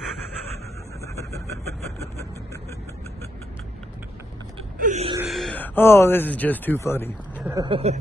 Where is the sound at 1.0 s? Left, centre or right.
Centre.